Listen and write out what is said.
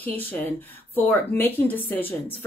For making decisions, for